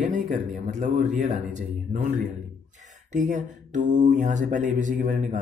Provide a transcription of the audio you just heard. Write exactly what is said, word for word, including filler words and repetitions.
नहीं करनी है, मतलब वो रियल आनी चाहिए, नॉन रियल नहीं, ठीक है। तो यहाँ से पहले A B C की वैल्यू निकाल।